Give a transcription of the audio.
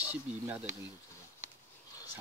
12m 정도 제가.